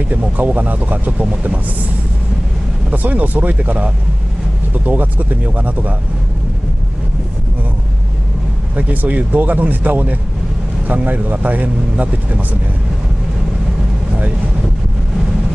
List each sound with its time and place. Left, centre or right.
0.4 s speech: right
2.9 s speech: right
8.7 s speech: right